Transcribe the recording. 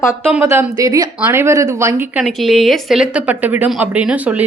19ஆம் தேதி அனைவரது வங்கி கணக்கிலேயே செலுத்தப்பட்டுவிடும் அப்படின்னு சொல்லி.